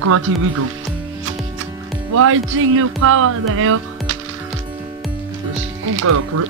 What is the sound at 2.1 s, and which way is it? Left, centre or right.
Speech, right.